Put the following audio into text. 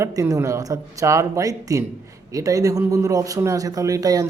3 দুগুণে অর্থাৎ 4/3। এটাই দেখুন বন্ধুরা অপশনে আছে, তাহলে এটাই।